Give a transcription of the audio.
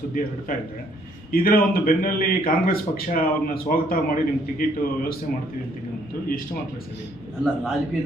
ಸುದ್ದಿ ಹರಡ್ತಾ ಇದ್ದರೆ, ಇದರ ಒಂದು ಬೆನ್ನಲ್ಲಿ ಕಾಂಗ್ರೆಸ್ ಪಕ್ಷ ಅವ್ರನ್ನ ಸ್ವಾಗತ ಮಾಡಿ ನಿಮ್ಗೆ ಟಿಕೆಟ್ ವ್ಯವಸ್ಥೆ ಮಾಡ್ತೀವಿ ಅಂತ ಹೇಳುವಂಥದ್ದು ಎಷ್ಟು ಮಾತ್ರ ಸರಿ? ಅಲ್ಲ, ರಾಜಕೀಯ.